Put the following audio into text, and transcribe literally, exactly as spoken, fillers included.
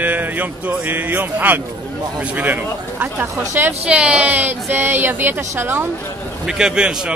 יום, יום חג בשבילנו. אתה חושב שזה יביא את השלום? מקווה.